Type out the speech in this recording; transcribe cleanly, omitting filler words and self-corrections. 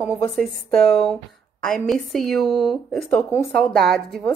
Como vocês estão? I miss you. Eu estou com saudade de vocês.